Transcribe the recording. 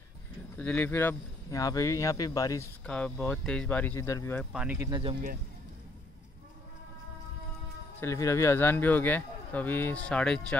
तो चलिए फिर अब यहाँ पे बारिश का बहुत तेज़ बारिश इधर भी हुआ है, पानी कितना जम गया है। चलिए फिर अभी अजान भी हो गया है, तो अभी 4:30।